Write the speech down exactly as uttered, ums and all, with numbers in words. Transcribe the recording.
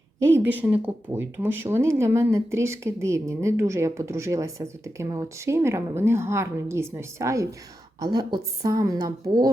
Я їх більше не купую, тому що вони для мене трішки дивні. Не дуже я подружилася з такими от шимерами, вони гарно дійсно сяють, але от сам набор.